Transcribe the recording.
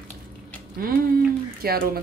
Que aroma.